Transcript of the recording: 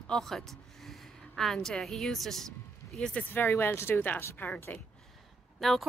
Eochaid. And he used this very well to do that, apparently. Now, of